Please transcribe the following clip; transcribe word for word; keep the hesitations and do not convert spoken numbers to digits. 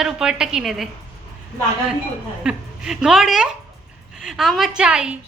উপরেরটা কিনে দে। লাগাবি কোথায়? ঘরে আমার চাই।